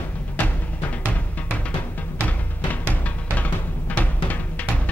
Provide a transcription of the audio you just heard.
(no speech)